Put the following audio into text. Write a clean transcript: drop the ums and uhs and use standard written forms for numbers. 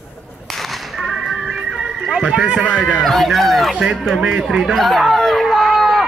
Partenza valida, finale 100 metri donne.